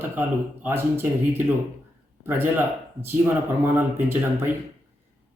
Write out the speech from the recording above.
పథకాలు ఆశించని రీతిలో ప్రజల జీవన ప్రమాణాలు పెంచడంపై.